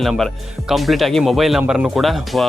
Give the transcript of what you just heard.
Number ಕಂಪ್ಲೀಟಾಗಿ mobile ನಂಬರನ್ನು ಕೂಡ.